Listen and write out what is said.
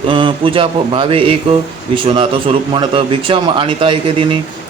पूजा भावे एक विश्वनाथ स्वरूप म्हणत भिक्षा आणिता एक दिनी.